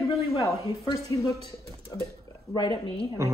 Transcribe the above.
Really well. He looked a bit right at me, and I